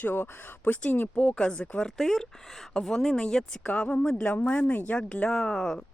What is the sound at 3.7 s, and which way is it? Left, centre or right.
Speech, left.